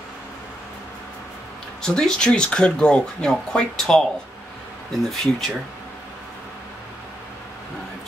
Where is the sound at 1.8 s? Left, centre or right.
Centre.